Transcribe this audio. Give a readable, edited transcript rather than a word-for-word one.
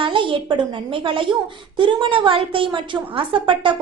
ஏற்படும் நன்மைகளையும் திருமண வாழ்க்கை மற்றும் ஆசைப்பட்ட